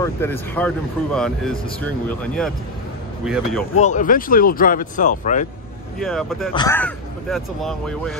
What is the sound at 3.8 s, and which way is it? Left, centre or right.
Speech, left.